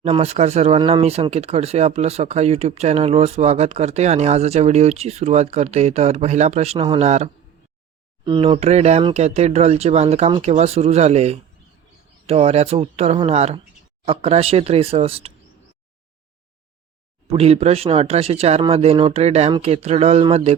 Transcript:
नमस्कार सर्वांना, मी संकेत खडसे आपलं सखा यूट्यूब चॅनलवर स्वागत करते आणि आजच्या व्हिडिओची सुरुवात करते. तर पहिला प्रश्न होणार, नोट्रे डॅम कॅथेड्रलचे बांधकाम केव्हा सुरू झाले? तर याचं उत्तर होणार 1163. पुढील प्रश्न, 1804मध्ये नोट्रे डॅम कॅथेड्रलमध्ये.